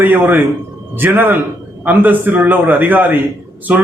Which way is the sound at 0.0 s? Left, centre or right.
Right.